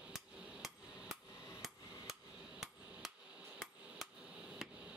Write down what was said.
(no speech)